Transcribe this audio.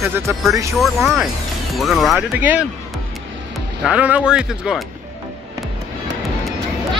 Because it's a pretty short line. We're gonna ride it again. I don't know where Ethan's going.